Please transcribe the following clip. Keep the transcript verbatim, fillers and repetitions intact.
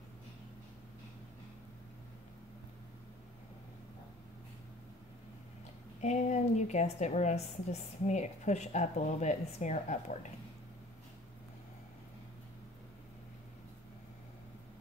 And you guessed it, we're gonna just smear, push up a little bit and smear upward.